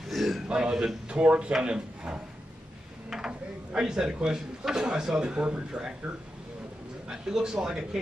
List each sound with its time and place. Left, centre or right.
0.1 s a sound: centre
0.5 s a man's voice: centre
7.1 s speech: centre